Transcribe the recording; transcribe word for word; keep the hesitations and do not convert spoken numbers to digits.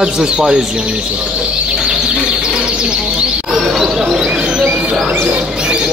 هاد زوج parisiens.